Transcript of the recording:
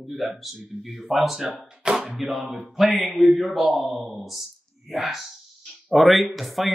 We'll do that so you can do your final step and get on with playing with your balls. Yes. All right, the final.